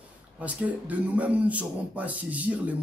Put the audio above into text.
Parce que de nous-mêmes, nous ne saurons pas saisir les